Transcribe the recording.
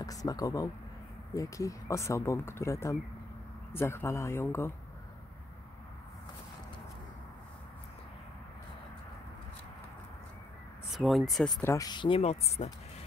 Tak smakował, jak i osobom, które tam zachwalają go. Słońce strasznie mocne.